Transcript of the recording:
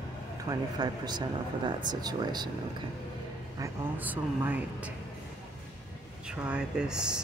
25% off of that situation. Okay. I also might try this.